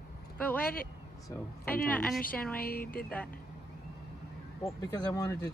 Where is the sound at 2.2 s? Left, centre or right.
Left.